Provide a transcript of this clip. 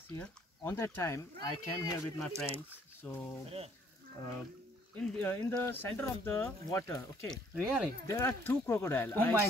Here on that time I came here with my friends. So in the center of the water, okay. Really? There are two crocodiles. Oh my.